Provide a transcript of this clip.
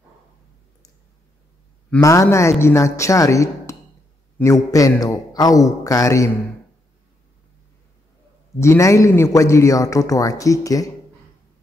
Maana ya jina Charity ni upendo au ukarimu. Jina hili ni kwa ajili ya watoto wa kike.